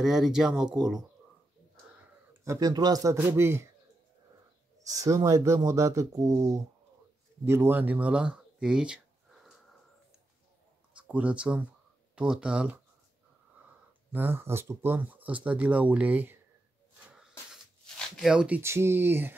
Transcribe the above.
Are geamul acolo. Dar pentru asta trebuie să mai dăm o dată cu diluant din ăla pe aici. Curățăm total. Da? Astupăm ăsta de la ulei. Ia uite ce.